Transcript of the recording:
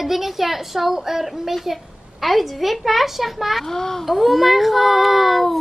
Dingetje zo er een beetje uitwippen, zeg maar. Oh mijn god.